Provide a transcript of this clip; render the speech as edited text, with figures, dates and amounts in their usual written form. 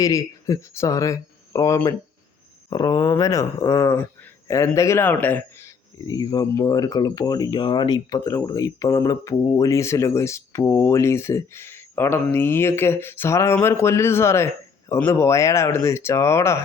പേര്? സാറേ റോമൻ. റോമനോ? ആ, എന്തെങ്കിലും ആവട്ടെ. ഇവന്മാർക്കുള്ള പണി ഞാൻ ഇപ്പം തന്നെ കൊടുക്കാം. ഇപ്പം നമ്മൾ പോലീസല്ലേ ഗൈസ്, പോലീസ്. അവിടെ നീയൊക്കെ സാറേ, അവന്മാർ കൊല്ലരുത് സാറേ. ഒന്ന് പോയാടാ അവിടുന്ന്, ചോടാ.